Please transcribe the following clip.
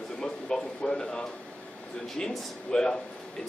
The most important one are the genes, where it's